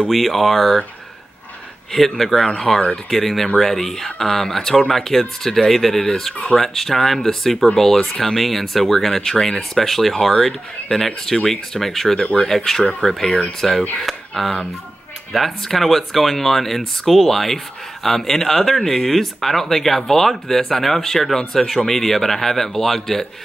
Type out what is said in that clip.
We are hitting the ground hard, getting them ready. I told my kids today that it is crunch time. The Super Bowl is coming, and so we're going to train especially hard the next 2 weeks to make sure that we're extra prepared. So that's kind of what's going on in school life. In other news, I don't think I've vlogged this. I know I've shared it on social media, but I haven't vlogged it.